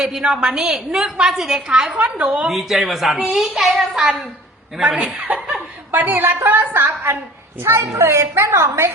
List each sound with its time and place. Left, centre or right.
0.0 s a woman's voice: centre
1.2 s a woman's voice: centre
2.0 s a woman's voice: centre
2.5 s a woman's voice: centre
4.8 s a woman's voice: centre
5.5 s speech: right
7.6 s a woman's voice: right